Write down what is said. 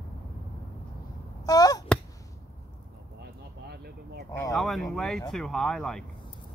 Huh? Not bad, not bad. A little bit more power. That went way too high, like.